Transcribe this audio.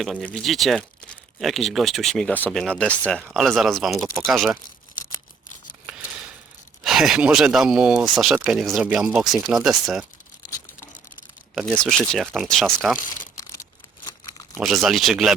Tego nie widzicie. Jakiś gościu śmiga sobie na desce, ale zaraz wam go pokażę. Może dam mu saszetkę, niech zrobi unboxing na desce. Pewnie słyszycie, jak tam trzaska. Może zaliczy glebę.